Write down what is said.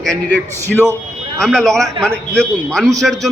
Candidate ছিল। আমরা লড়াই, মানে দেখুন, মানুষের জন্য।